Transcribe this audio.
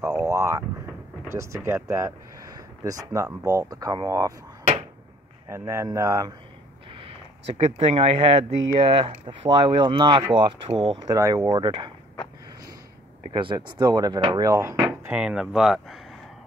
A lot just to get this nut and bolt to come off. And then it's a good thing I had the flywheel knockoff tool that I ordered, because it still would have been a real pain in the butt.